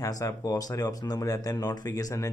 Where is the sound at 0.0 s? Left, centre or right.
Left.